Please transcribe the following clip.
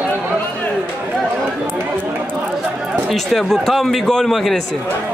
İşte bu tam bir gol makinesi.